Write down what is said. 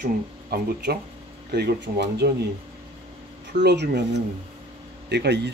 좀 안 붙죠? 그러니까 이걸 좀 완전히 풀러주면은 얘가 이